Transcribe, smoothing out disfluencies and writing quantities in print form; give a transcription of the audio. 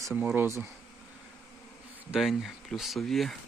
Морозу. В день плюсові.